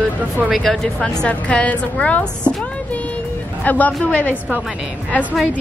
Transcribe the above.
Before we go do fun stuff, because we're all starving. I love the way they spelled my name.